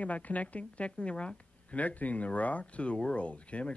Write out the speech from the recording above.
About connecting the rock? Connecting the rock to the world. KMX.